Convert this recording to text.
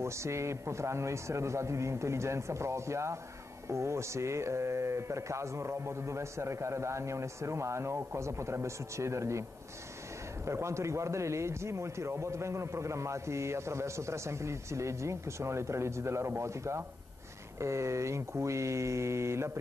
Se potranno essere dotati di intelligenza propria o se per caso un robot dovesse arrecare danni a un essere umano, cosa potrebbe succedergli. Per quanto riguarda le leggi, molti robot vengono programmati attraverso tre semplici leggi, che sono le tre leggi della robotica, in cui la